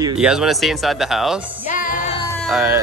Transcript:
You guys want to see inside the house? Yeah!